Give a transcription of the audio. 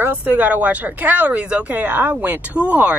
Girl still gotta watch her calories, okay? I went too hard.